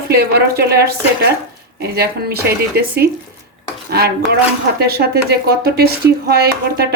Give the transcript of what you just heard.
ফ্লেভারও চলে আসছে এটা। এই যে এখন মিশাই দিতেছি। আর গরম ভাতের সাথে যে কত টেস্টি হয় এই ভর্তাটা।